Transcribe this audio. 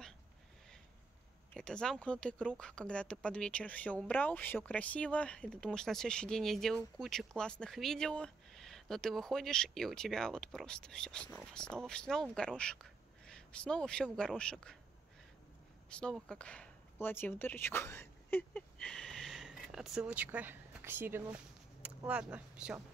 Это замкнутый круг, когда ты под вечер все убрал, все красиво, и ты думаешь, на следующий день я сделаю кучу классных видео, но ты выходишь, и у тебя вот просто все снова, снова, снова в горошек. Снова все в горошек. Снова как платье в дырочку. Отсылочка к Сирину. Ладно, все.